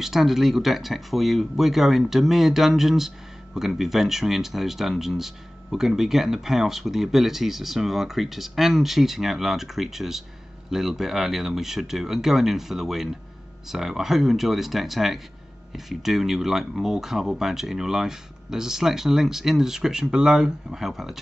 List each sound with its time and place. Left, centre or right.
0.0 s speech: centre